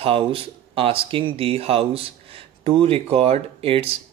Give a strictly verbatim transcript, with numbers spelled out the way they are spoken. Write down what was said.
House asking the House to record its.